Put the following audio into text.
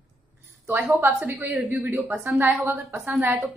तो I hope आप सभी को ये रिव्यू वीडियो पसंद आया होगा। अगर पसंद आया तो।